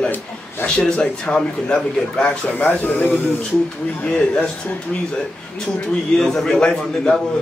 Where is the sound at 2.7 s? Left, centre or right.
Left.